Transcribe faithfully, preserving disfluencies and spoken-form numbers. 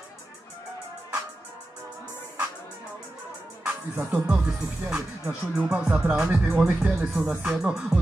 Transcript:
I zato mnogi su htjeli našu ljubav zabraniti, oni htjeli su nas jedno.